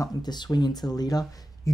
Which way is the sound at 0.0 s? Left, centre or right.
Left.